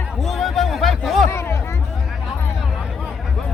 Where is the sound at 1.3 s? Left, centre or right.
Left.